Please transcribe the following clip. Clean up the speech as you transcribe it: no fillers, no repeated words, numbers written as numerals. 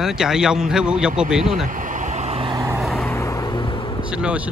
Nó chạy vòng theo dọc bờ biển luôn nè. Xích lô.